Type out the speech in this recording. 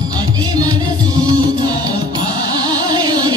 अति मन सुख पायो.